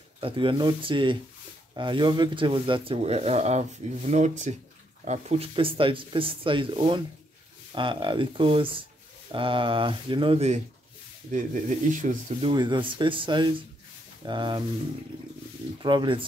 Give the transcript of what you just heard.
that we are not your vegetables that you've not put pesticides on, because you know the issues to do with those pesticides. Probably.